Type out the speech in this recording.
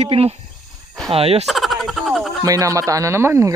Isipin mo. Ayos. May namataan na naman.